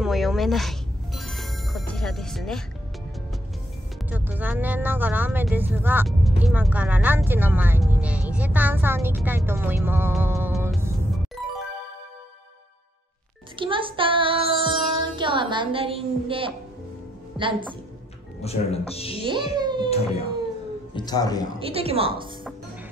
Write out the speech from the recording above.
も読めないこちらですね。ちょっと残念ながら雨ですが、今からランチの前にね、伊勢丹さんに行きたいと思います。着きました。今日はマンダリンでランチ。おしゃれランチ。イエーイ。イタリアン。イタリアン。行ってきます。